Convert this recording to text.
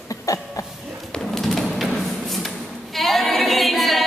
Everything's